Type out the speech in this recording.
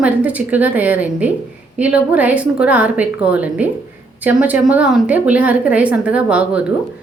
మరింత చిక్కగా తయారైంది. ఈలోపు రైస్ను కూడా ఆరపెట్టుకోవాలండి. చెమ్మ చెమ్మగా ఉంటే పులిహోరకి రైస్ అంతగా బాగోదు.